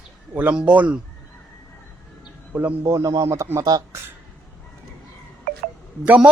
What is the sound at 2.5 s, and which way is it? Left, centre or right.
Speech, right.